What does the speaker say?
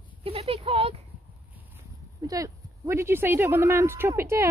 Give it a big hug. We don't. What did you say? You don't want the man to chop it down?